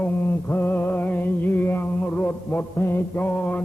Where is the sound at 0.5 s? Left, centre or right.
Left.